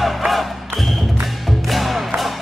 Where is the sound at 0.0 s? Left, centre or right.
Centre.